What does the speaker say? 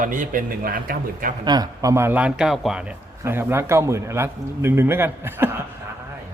ตอนนี้เป็น1,99,000 อ่ะประมาณ1.9 ล้านกว่าเนี่ยนะครับ1.9 ล้าน1.1 ล้านแล้วกัน ได้